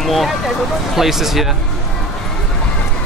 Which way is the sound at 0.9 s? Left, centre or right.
Centre.